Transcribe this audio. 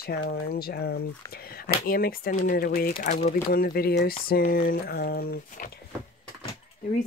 Challenge. I am extending it a week. I will be doing the video soon. The reason